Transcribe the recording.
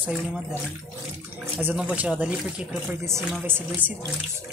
Saiu o imã dela. Mas eu não vou tirar dali porque pra eu perder esse imã vai ser 2 segundos.